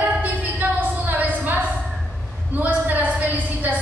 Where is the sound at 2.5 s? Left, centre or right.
Right.